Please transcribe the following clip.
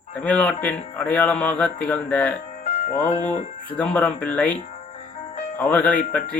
தமிழ்நாட்டின் அடையாளமாக திகழ்ந்த வ.உ. சிதம்பரம் பிள்ளை அவர்களை பற்றி.